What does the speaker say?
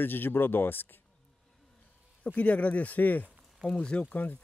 De Brodowski. Eu queria agradecer ao Museu Cândido.